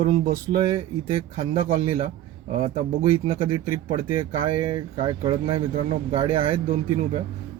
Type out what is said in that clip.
करून बसलोय इथे खांदा कॉलनीला. आता बघू इथनं कधी ट्रिप पडते काय काय कळत नाही मित्रांनो. गाड्या आहेत दोन तीन उभ्या.